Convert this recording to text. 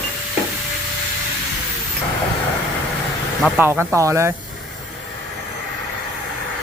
มาเป่ากันต่อเลย